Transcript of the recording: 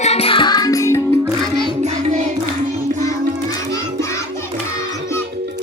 गाणे. आनंदाचे गाणे गाऊ, आनंदाचे गाणे.